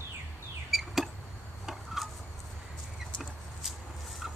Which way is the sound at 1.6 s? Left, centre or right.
Centre.